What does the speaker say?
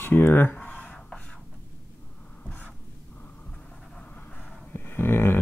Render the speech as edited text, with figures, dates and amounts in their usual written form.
Here. And